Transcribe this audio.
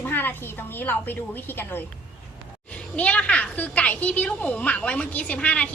15 นาทีตรงนี้เราไปดูวิธีกันเลย นี่แหละค่ะ คือไก่ที่พี่ลูกหมูหมักไว้เมื่อกี้ 15 นาที